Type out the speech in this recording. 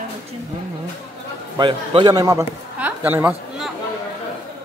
Vaya, entonces ya no hay más, ¿va? ¿Ah? Ya no hay más. No.